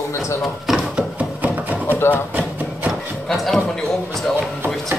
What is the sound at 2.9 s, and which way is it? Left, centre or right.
Speech, centre.